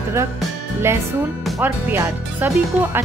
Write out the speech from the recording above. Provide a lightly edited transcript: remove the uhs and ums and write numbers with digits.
अदरक, लहसुन और प्याज सभी को।